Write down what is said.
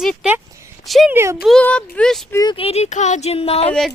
Bitti. Şimdi bu büyük erik ağacından. Evet.